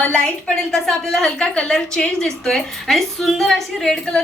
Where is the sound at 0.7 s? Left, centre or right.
Centre.